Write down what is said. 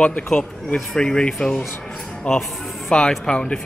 Want the cup with free refills, or £5 if